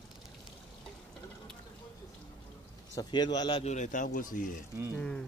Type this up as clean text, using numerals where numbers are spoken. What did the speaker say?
सफेद वाला जो रहता है वो सही है।